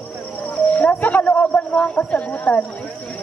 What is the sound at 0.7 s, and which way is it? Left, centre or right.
Speech, left.